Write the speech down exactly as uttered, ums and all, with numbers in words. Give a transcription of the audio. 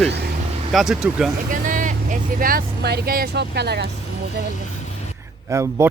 কাচের টুকরা। এখানে এসি বাস মাইর খাইয়ে সব কালা গাছ মুছে ফেলছে। আহ,।